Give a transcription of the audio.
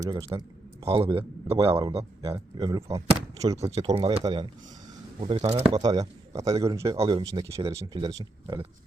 Gerçekten pahalı bir de. Bir de bayağı var burada. Yani bir ömürlük falan. Çocuklar, torunlara yeter yani. Burada bir tane batarya. Batarya görünce alıyorum içindeki şeyler için, piller için. Öyle.